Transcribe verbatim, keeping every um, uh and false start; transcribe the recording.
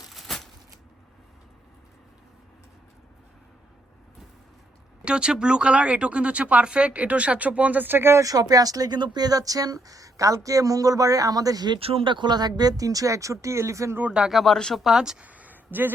এটা হচ্ছে blue colour, এটাও কিন্তু হচ্ছে পারফেক্ট। এটাও সাতশো পঞ্চাশ টাকা, শপে আসলে কিন্তু পেয়ে যাচ্ছেন। কালকে মঙ্গলবারে আমাদের হেড রুমটা খোলা থাকবে, তিনশো একষট্টি এলিফেন্ট রোড, ঢাকা বারোশো পাঁচ। যে।